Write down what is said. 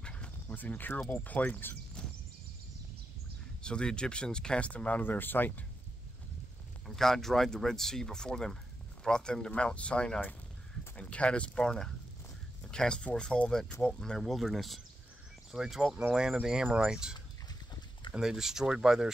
With incurable plagues. So the Egyptians cast them out of their sight. And God dried the Red Sea before them, brought them to Mount Sinai and Kadesh Barnea, and cast forth all that dwelt in their wilderness. So they dwelt in the land of the Amorites, and they destroyed by their